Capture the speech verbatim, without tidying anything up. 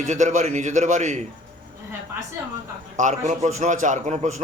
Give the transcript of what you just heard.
নিজেদের বাড়ি, নিজেদের বাড়ি। হ্যাঁ, পাশে আমার কাকা। আর কোনো প্রশ্ন আছে? আর কোনো প্রশ্ন?